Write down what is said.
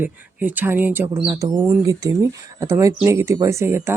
हे छान यांच्याकडून आता होऊन घेते मी. आता माहीत नाही किती पैसे घेतात.